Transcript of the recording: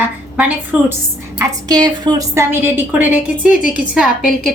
মানে ফ্রুটস। আজকে ফ্রুটস আমি রেডি করে রেখেছি, যে কিছু আপেল।